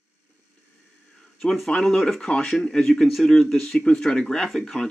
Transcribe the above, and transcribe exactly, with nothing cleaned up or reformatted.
So one final note of caution as you consider the sequence stratigraphic context.